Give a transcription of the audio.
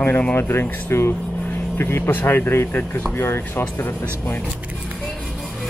Kami ng mga drinks to keep us hydrated because we are exhausted at this point.